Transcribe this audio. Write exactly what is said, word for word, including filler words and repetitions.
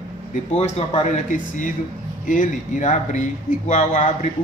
Depois do aparelho aquecido, ele irá abrir igual abre o